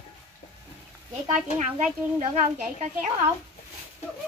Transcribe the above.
Chị coi chị Hồng ra chiên được không chị, coi khéo không?